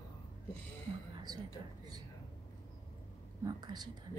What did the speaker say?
Makasih terus. Makasih.